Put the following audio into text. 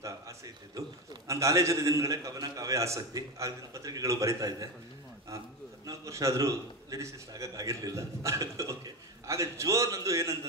ಆಸೆ ಇದ್ದಿದ್ದು. ನಾನು ಕಾಲೇಜಿನ ದಿನಗಳೇ ಕವನ ಕಾವ್ಯ ಆಸಕ್ತಿ, ಆಗಿನ ಪತ್ರಿಕೆಗಳು ಬರಿತಾ ಇದ್ದೆ. 14 ವರ್ಷ ಆದರೂ ಲಿರಿಸಿಸ್ಟ್ ಆಗಕ್ಕಾಗಿರ್ಲಿಲ್ಲ. ಓಕೆ, ಆಗ ಜೋ ನಂದು ಏನಂತ.